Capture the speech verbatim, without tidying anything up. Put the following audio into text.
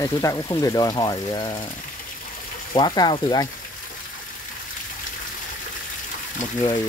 Chúng ta cũng không thể đòi hỏi quá cao từ anh. Một người.